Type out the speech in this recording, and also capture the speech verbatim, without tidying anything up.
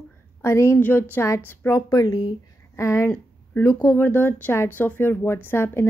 Arrange your chats properly and look over the chats of your WhatsApp in